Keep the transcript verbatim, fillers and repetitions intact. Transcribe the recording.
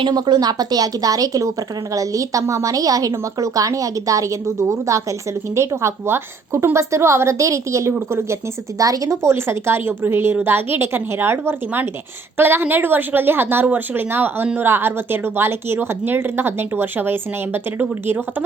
ಹೆಣ್ಣು ಮಕ್ಕಳು ನಾಪತ್ತೆಯಾಗಿದ್ದಾರೆ. ಕೆಲವು ಪ್ರಕರಣಗಳಲ್ಲಿ ತಮ್ಮ ಮನೆಯ ಹೆಣ್ಣು ಮಕ್ಕಳು ಕಾಣೆಯಾಗಿದ್ದಾರೆ ಎಂದು ದೂರು ದಾಖಲಿಸಲು ಹಿಂದೇಟು ಹಾಕುವ ಕುಟುಂಬಸ್ಥರು ಅವರದ್ದೇ ರೀತಿಯಲ್ಲಿ ಹುಡುಕಲು ಯತ್ನಿಸುತ್ತಿದ್ದಾರೆ ಎಂದು ಪೊಲೀಸ್ ಅಧಿಕಾರಿಯೊಬ್ಬರು ಹೇಳಿರುವುದಾಗಿ ಡೆಕ್ಕನ್ ಹೆರಾಲ್ಡ್ ವರದಿ ಮಾಡಿದೆ. ಕಳೆದ ಹನ್ನೆರಡು ವರ್ಷಗಳಲ್ಲಿ ಹದಿನಾರು ವರ್ಷಗಳಿನ ಮುನ್ನೂರ ಅರವತ್ತೆರಡು ಬಾಲಕಿಯರು, ಹದಿನೇಳರಿಂದ ಹದಿನೆಂಟು ವರ್ಷ ವಯಸ್ಸಿನ ಎಂಬತ್ತೆರಡು ಹುಡುಗಿಯರು.